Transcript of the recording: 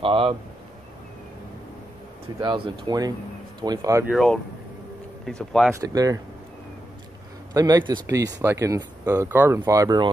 2020, 25-year-old piece of plastic there. They make this piece like in carbon fiber.